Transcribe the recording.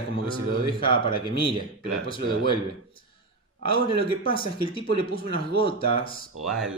Como que se lo deja para que mire, pero después se lo devuelve. Ahora lo que pasa es que el tipo le puso unas gotas. O algo.